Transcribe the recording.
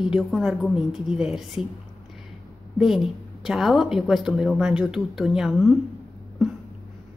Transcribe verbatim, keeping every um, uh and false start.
Video con argomenti diversi. Bene, ciao, io questo me lo mangio tutto, gnam.